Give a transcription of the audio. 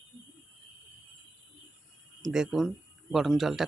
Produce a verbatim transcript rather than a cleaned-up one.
দেখুন গরম জলটা।